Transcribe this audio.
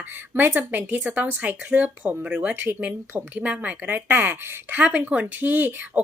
ไม่จำเป็นที่จะต้องใช้เคลือบผมหรือว่าทรีทเมนต์ผมที่มากมายก็ได้ แต่ถ้าเป็นคนที่โอ